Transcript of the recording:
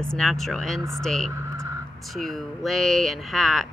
This natural instinct to lay and hatch.